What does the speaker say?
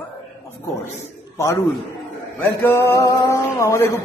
Of course, Parul. Welcome. আমাদের খুব।